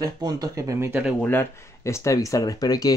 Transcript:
Tres puntos que permite regular esta bisagra. Espero que